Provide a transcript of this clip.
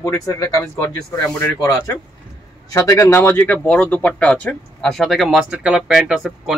বুটিক্সের একটা কামিজ গর্জিয়াস করে এমব্রয়ডারি করা আছে, সাথে একটা নামাজি একটা বড় দোপাট্টা আছে, আর সাথে একটা mustard colour pant আছে।